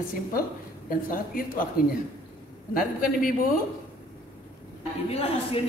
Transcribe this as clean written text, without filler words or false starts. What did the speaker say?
Simple dan sangat irit waktunya. Menarik bukan, Ibu-ibu? Nah, inilah hasilnya.